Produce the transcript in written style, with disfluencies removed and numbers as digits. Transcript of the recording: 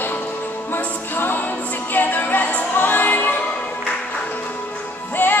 Must come together as one. There.